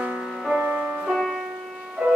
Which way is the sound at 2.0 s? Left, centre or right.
Centre.